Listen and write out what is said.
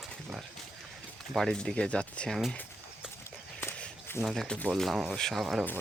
এবার বাড়ির দিকে যাচ্ছি আমি। আপনাদেরকে বললাম অবশ্য, আবারও।